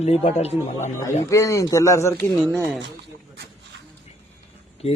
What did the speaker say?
Leave పట్టాల్సింది మళ్ళీ. అయిపోయింది, నేను తెల్లారిసరికి నిన్నే.